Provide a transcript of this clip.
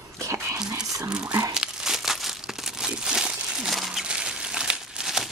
Okay, and there's some more.